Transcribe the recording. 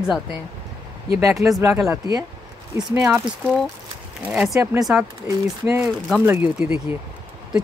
आते हैं। ये बैकलेस ब्रा कहलाती है। इसमें आप इसको ऐसे अपने साथ, इसमें गम लगी होती है देखिए, तो।